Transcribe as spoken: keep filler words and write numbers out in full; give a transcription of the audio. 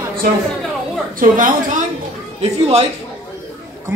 So, so Valentine, if you like, come